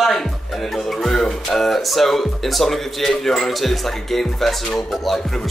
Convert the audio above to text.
In another room. So Insomnia 58, if you don't know what it is, it's like a gaming festival, but like pretty much